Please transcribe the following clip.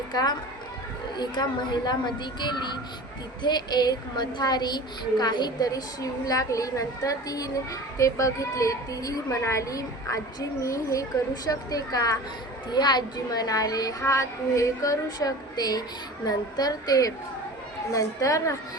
एका महिलामध्ये गेली. तिथे एक म्हातारी काहीतरी शिवू लागली. नंतर तिने ते बघितले. ती म्हणाली, "आजी, मी हे करू शकते का?" ती आजी म्हणाले, "हा, तू हे करू शकते." नंतर.